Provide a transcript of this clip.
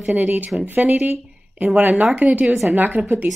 Infinity to infinity. And what I'm not going to do is I'm not going to put these